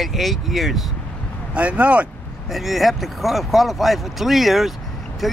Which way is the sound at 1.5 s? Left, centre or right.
Right.